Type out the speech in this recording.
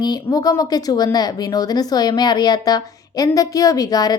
മുഖമൊക്കെ ചുവന്ന് വിനോദിന് സ്വയമേ അറിയാത്ത എന്തൊക്കെയോ വികാര.